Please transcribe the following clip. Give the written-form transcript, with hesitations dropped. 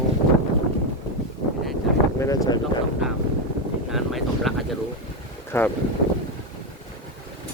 ไม่แน่ใจ ไม่แน่ใจเหมือน ต้องกัน สอบถามทีมงานไม้สมรักอาจจะรู้ ครับ